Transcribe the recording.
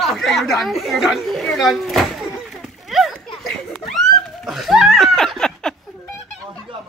Okay, you're done. You're done. You're done.